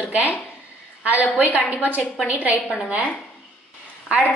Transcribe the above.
கொடுத்துருக்கேன். அதில் போய் கண்டிப்பாக செக் பண்ணி ட்ரை பண்ணுங்கள். அடுத்து.